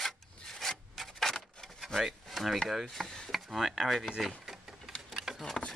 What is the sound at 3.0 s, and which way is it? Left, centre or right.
Speech, left.